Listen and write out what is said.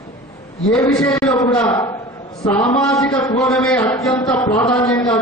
ఏ విషయంలో కూడా సామాజిక కోణమే అత్యంత ప్రాధాన్యంగా.